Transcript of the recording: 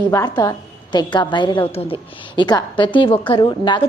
ఈ వార్త తెగ వైరల్ అవుతోంది. ఇక ప్రతి ఒక్కరూ నాగ